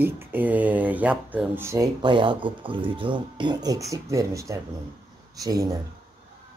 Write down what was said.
İlk yaptığım şey bayağı kupkuruydu. Eksik vermişler bunun şeyini.